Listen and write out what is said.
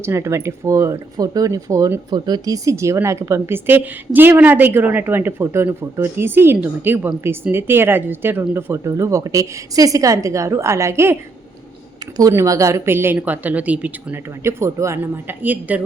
వచ్చినటువంటి ఫోటోని ఫోటో తీసి జీవనాకి పంపిస్తే, జీవన దగ్గర ఉన్నటువంటి ఫోటోని ఫోటో తీసి ఇందుమతికి పంపిస్తుంది. తీరా చూస్తే రెండు ఫోటోలు ఒకటి, శశికాంత్ గారు అలాగే పూర్ణిమ గారు పెళ్ళైన కొత్తలో తీపించుకున్నటువంటి ఫోటో అన్నమాట. ఇద్దరు.